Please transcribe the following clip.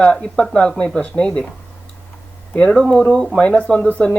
24ನೇ ಪ್ರಶ್ನೆ ಇದೆ. 2 3 -1 0.